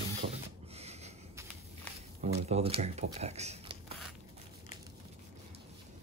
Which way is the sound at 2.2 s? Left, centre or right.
Centre.